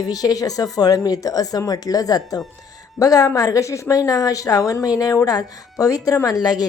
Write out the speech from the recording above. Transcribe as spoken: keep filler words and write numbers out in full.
विशेष असं फळ मिळतं असं म्हटलं जातं. बघा, मार्गशीर्ष महिना हा श्रावण महिन्या एवढाच पवित्र मानला गेला.